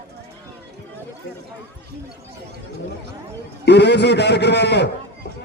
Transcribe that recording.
ఈ రోజు ఈ కార్యక్రమాల్లో.